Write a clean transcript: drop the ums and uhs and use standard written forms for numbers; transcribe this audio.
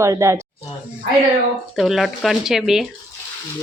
પડદા. તો લટકણ છે બે.